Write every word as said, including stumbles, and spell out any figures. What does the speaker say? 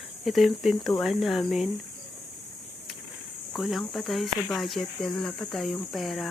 Ito yung pintuan namin. Kulang pa tayo sa budget dahil wala pa tayong pera.